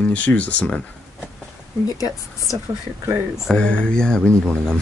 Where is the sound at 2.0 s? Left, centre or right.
Left.